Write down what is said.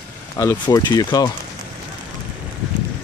I look forward to your call.